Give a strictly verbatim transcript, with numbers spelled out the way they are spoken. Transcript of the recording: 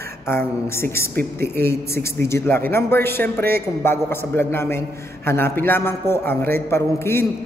Ang six fifty-eight six-digit lucky number. Siyempre, kung bago ka sa vlog namin, hanapin lamang po ang Red Parunquin.